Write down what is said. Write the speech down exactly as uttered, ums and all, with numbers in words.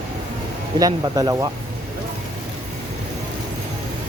Ilan ba? Dalawa?